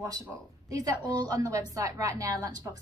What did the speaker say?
Washable. These are all on the website right now,